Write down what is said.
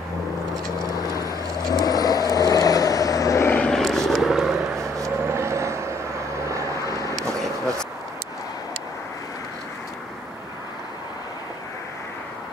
Okay, let's.